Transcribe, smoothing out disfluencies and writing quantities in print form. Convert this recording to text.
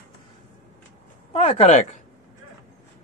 Ah, careca.